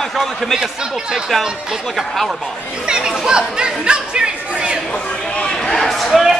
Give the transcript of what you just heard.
Carlin can make a simple takedown look like a powerbomb. You may be close. There's no cheering for you.